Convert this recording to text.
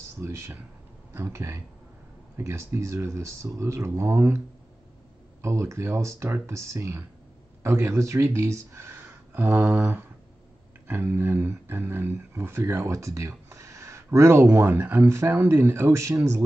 Solution. Okay. I guess these are those are long. Oh, look, they all start the same. Okay, let's read these. And then we'll figure out what to do. Riddle 1. I'm found in oceans,